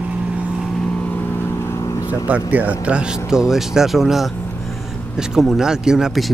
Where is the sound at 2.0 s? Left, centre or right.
Centre.